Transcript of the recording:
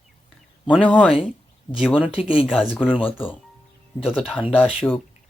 মনে হয় জীবনও ঠিক এই গাছগুলোর মতো, যত ঠান্ডা আসুক।